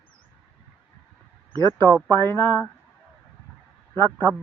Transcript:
เดี๋ยวต่อไปนะ รัฐ